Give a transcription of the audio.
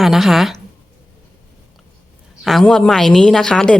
นะคะ งวดใหม่นี้นะคะเด่น